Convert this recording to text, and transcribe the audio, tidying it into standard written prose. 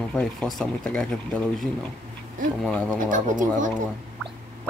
Não vai forçar muito a garganta dela hoje não. Vamos lá, vamos lá, vamos lá, vamos lá.